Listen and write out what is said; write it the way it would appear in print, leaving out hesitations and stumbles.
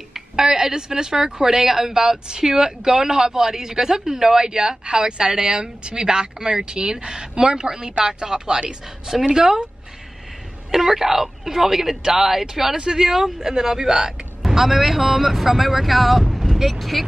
All right, I just finished my recording. I'm about to go into Hot Pilates. You guys have no idea how excited I am to be back on my routine. More importantly, back to Hot Pilates. So I'm gonna go and work out. I'm probably gonna die, to be honest with you, and then I'll be back. On my way home from my workout, it kicked